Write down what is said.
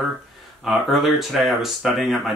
Earlier today I was studying at my